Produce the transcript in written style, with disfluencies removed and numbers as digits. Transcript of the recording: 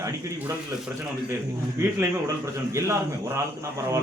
அடிக்கடி உடல்ல பிரச்சனை வந்துகிட்டே இருக்கு. வீட்லயுமே உடல் பிரச்சனை எல்லாருக்குமே, ஒரு ஆளுக்குன்னா பரவாயில்ல.